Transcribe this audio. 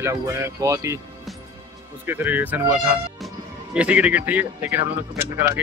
मिला हुआ है, बहुत ही मुश्किल से रिजर्वेशन हुआ था। एसी की टिकट थी लेकिन हम लोगों ने उसको कैंसिल करा के।